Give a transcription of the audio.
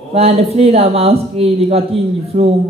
Weil eine Fledermaus gegen die Gardinen geflogen.